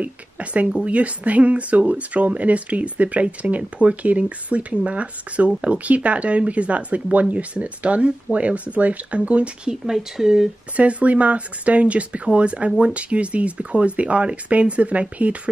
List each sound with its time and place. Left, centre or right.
0.0 s speech: right
9.8 s speech: centre
10.8 s speech: right